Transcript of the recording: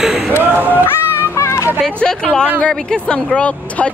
They took longer because some girl touched.